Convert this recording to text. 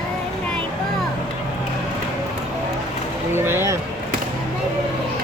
ไหนก็ มีไหมอ่ะ ไม่มี